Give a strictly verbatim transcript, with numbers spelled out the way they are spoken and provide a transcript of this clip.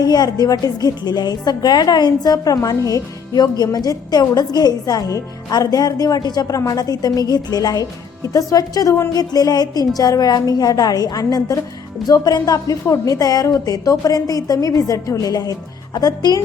ही अर्धी वाटीच घेतलेली आहे. सगळ्या डाळींचं प्रमाण हे योग्य म्हणजे तेवढंच घ्यायचं आहे. अर्ध्या अर्धी वाटीच्या प्रमाणात इथं मी घेतलेलं आहे. इथं स्वच्छ धुवून घेतलेले आहे तीन चार वेळा मी ह्या डाळी आणि नंतर जोपर्यंत आपली फोडणी तयार होते तोपर्यंत इथं मी भिजत ठेवलेले आहेत. आता तीन.